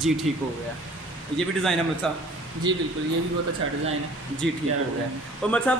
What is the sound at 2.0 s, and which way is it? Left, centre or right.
Speech, centre.